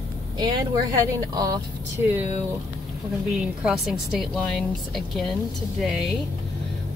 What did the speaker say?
And we're heading off to, we're going to be crossing state lines again today.